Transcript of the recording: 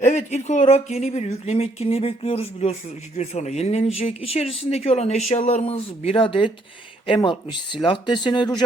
Evet, ilk olarak yeni bir yükleme etkinliği bekliyoruz. Biliyorsunuz 2 gün sonra yenilenecek. İçerisindeki olan eşyalarımız bir adet M60 silah deseni.